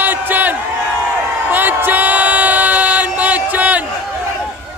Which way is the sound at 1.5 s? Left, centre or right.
Right.